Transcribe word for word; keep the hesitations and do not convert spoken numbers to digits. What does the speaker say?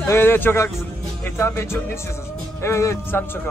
Evet evet çok haklısın. Ethem Bey çok ne düşünüyorsunuz? Evet evet sen çok haklısın.